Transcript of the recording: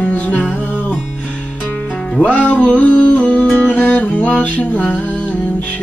Now. Wildwood and washing line.